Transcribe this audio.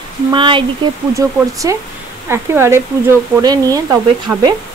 মা এদিকে পুজো করছে, একেবারে পুজো করে নিয়ে তবে খাবে।